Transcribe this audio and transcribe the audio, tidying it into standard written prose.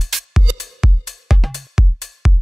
(no speech)